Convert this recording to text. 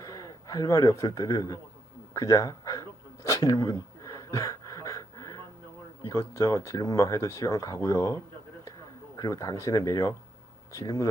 할 말이 없을 때는 그냥 질문, 이것저것 질문만 해도 시간 가고요. 그리고 당신의 매력, 질문을.